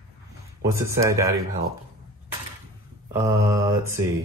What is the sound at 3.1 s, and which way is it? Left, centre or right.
Speech, centre.